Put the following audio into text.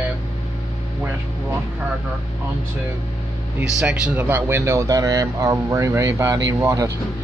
Wet rot hardener onto these sections of that window that are very, very badly rotted.